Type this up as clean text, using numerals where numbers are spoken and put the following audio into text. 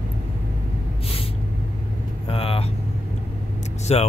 So